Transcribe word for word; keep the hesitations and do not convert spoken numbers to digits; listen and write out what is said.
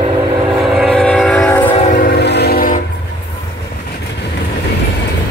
(no speech)